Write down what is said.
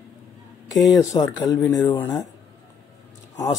KSR கல்வி நிறுவன.